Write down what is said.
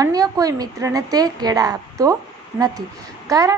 અન્ય કોઈ મિત્રને તે કેળા આપતો નથી, કારણ.